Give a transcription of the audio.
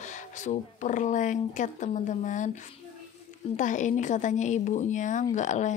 Super lengket teman-teman. Entah ini katanya ibunya nggak.